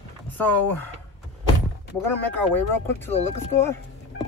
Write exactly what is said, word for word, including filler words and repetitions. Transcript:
So we're gonna make our way real quick to the liquor store.